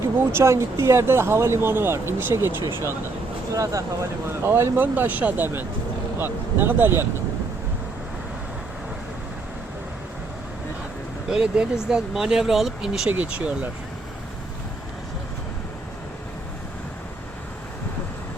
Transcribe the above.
Bu uçağın gittiği yerde havalimanı var. İnişe geçiyor şu anda. Şurada havalimanı. Havalimanı da aşağıda hemen. Bak ne kadar yakın. Böyle denizden manevra alıp inişe geçiyorlar.